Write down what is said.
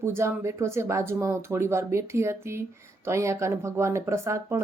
પૂજામાં બેઠો છે. બાજુમાં હું થોડી વાર બેઠી હતી, તો અહીંયા કને ભગવાનને પ્રસાદ પણ.